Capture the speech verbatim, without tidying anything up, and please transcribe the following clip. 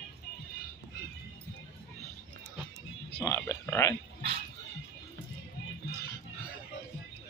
It's not bad, right?